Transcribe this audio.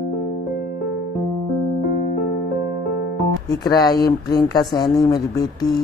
इकरा, ये प्रियंका सैनी मेरी बेटी।